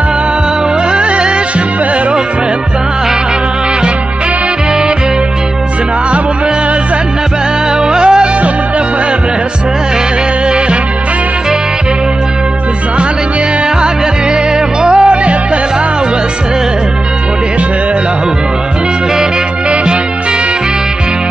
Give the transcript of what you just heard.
ሽምብሩ መጣ፣ ዝናቡም ዘነበ ወንዙም ደፈረሰ። ትዝ አለኝ አገሬ ሆዴ ተላወሰ፣ ሆዴ ተላወሰ።